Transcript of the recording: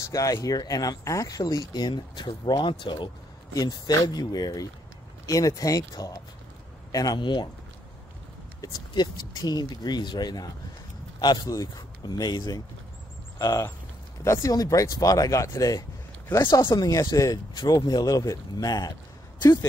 Sky here, and I'm actually in Toronto in February in a tank top, and I'm warm. It's 15 degrees right now. Absolutely amazing. But that's the only bright spot I got today, because I saw something yesterday that drove me a little bit mad. Two things.